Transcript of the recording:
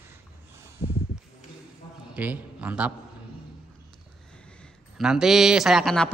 Oke, mantap. Nanti saya akan upload.